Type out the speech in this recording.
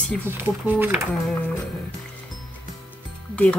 Il vous propose des